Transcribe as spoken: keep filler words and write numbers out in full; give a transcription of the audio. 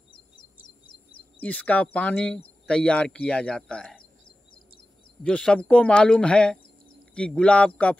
इसका पानी तैयार किया जाता है। जो सबको मालूम है कि गुलाब का।